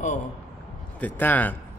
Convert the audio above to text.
Oh, the time.